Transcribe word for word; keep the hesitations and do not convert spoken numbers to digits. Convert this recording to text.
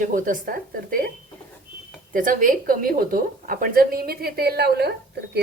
होत असतात, तर ते त्याचा वेग कमी होतो. आपण जर नियमित हे तेल लावलं तर केस.